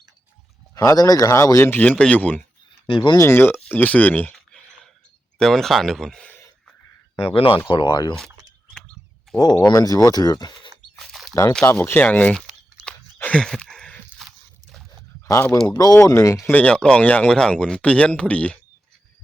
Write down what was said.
หาจั่งใดก็หาบ่เห็น ผีมันไปอยู่พุ้น นี่ผมยิงอยู่ซื่อนี่ แต่มันคานอยู่พุ้น ไปนอนขอรออยู่ โอ้ ว่ามันสิบ่ถืก ดังตับบักแข้งหนึ่ง หาเบิ่งบักโดนหนึ่ง ได้ลองย่างไปทางพุ้น ไปเห็นพอดี